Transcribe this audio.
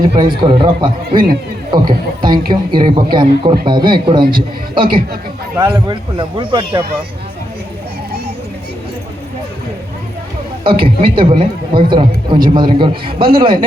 Price ಕೊಡ್ರಪ್ಪ win. Okay, thank you. ಇರೇ bouquet an ಕೊಡ್ಪಾವೆ ಕೊಡಂಜಿ. Okay. ಬಾಲ ಬುಲ್ಪುನ ಬುಲ್ಪಟ್ಟಪ್ಪ. Okay, ಮಿತ್ತೆ ಬಲ್ಲೆ ಪವಿತ್ರ ಕೊಂಚ ಮದ್ರ ಬಂದಿಲ್ಲ.